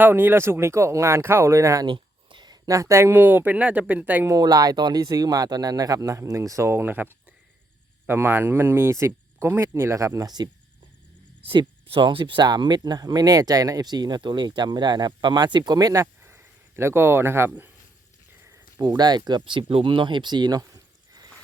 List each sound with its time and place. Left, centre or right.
0.0 s speech: right
1.9 s a sound: right
2.6 s speech: right; by 4.3 s centre
4.3 s speech: right
6.7 s speech: right
11.4 s speech: right
18.9 s speech: right